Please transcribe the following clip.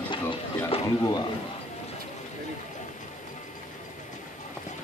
Jana Holubová.